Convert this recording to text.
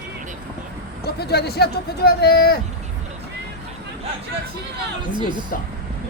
좁혀줘야 돼. 시야 좁혀줘야 돼. 공부 늦다.